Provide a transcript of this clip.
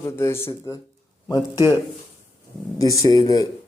പ്രദേശത്ത് മധ്യ ദിശയിൽ.